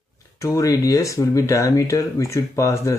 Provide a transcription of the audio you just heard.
2 radius will be diameter which would pass the